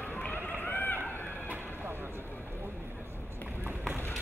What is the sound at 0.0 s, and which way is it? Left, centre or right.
Run, left.